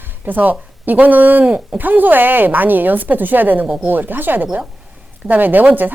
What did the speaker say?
그래서 이거는 평소에 많이 연습해 두셔야 되는 거고 이렇게 하셔야 되고요. 그 다음에 네 번째.